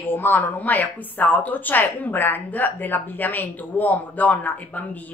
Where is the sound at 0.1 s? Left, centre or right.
Left.